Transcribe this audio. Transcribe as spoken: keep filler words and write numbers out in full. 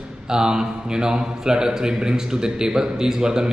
um, you know Flutter three brings to the table. These were the